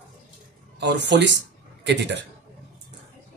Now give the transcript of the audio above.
और फोलिस कैथेटर।